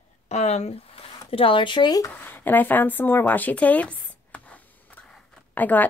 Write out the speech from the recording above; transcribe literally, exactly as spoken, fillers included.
um, the Dollar Tree, and I found some more washi tapes. I got